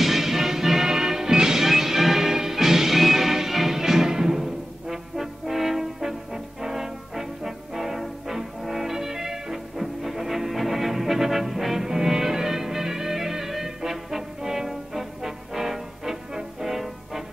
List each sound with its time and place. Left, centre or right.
0.0 s music: centre